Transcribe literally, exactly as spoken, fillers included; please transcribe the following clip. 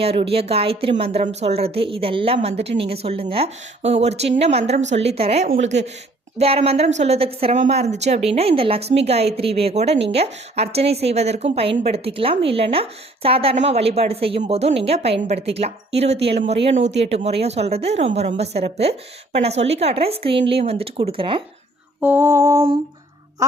தாயாருடைய காயத்ரி மந்திரம் சொல்கிறது, இதெல்லாம் வந்துட்டு நீங்கள் சொல்லுங்கள். ஒரு சின்ன மந்திரம் சொல்லித்தரேன். உங்களுக்கு வேறு மந்திரம் சொல்வதற்கு சிரமமாக இருந்துச்சு அப்படின்னா இந்த லக்ஷ்மி காயத்ரிவே கூட நீங்கள் அர்ச்சனை செய்வதற்கும் பயன்படுத்திக்கலாம். இல்லைன்னா சாதாரணமாக வழிபாடு செய்யும் போதும் நீங்கள் பயன்படுத்திக்கலாம். இருபத்தி ஏழு முறையோ நூற்றி எட்டு முறையோ சொல்கிறது ரொம்ப ரொம்ப சிறப்பு. இப்போ நான் சொல்லி காட்டுறேன், ஸ்க்ரீன்லேயும் வந்துட்டு கொடுக்குறேன். ஓம்.